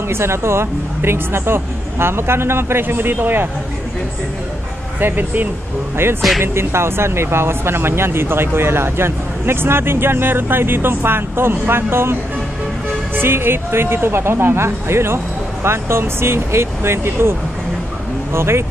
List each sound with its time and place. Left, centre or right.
0.1 s speech: right
5.0 s speech: right
6.4 s speech: right